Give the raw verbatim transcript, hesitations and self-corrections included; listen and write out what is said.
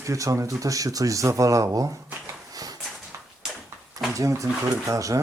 Pieczony, tu też się coś zawalało. Idziemy tym korytarzem.